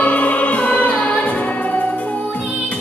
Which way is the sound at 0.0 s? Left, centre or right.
Left.